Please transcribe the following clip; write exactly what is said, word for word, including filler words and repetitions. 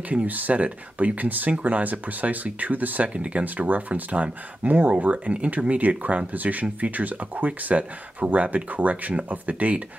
Can you set it, but you can synchronize it precisely to the second against a reference time. Moreover, an intermediate crown position features a quick set for rapid correction of the date.